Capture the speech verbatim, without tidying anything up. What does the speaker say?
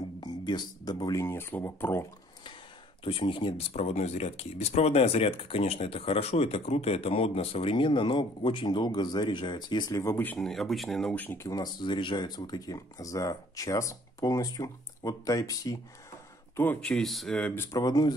без добавления слова Pro. То есть у них нет беспроводной зарядки. Беспроводная зарядка, конечно, это хорошо, это круто, это модно, современно, но очень долго заряжается. Если в обычные, обычные наушники у нас заряжаются вот эти за час полностью от Type-C, то через беспроводную